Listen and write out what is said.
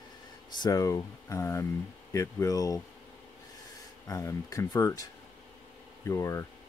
So it will convert your